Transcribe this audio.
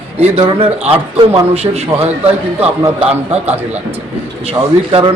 এই ধরনের আর্ত মানুষের সহায়তায় কিন্তু আপনার দানটা কাজে লাগছে। স্বাভাবিক কারণে।